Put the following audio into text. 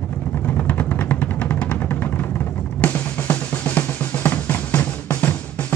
(no speech)